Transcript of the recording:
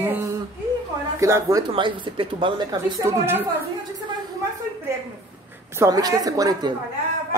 Porque eu não aguento mais você perturbar na minha cabeça todo dia. Sozinho, eu digo que você vai arrumar seu emprego, meu filho. Principalmente nessa quarentena.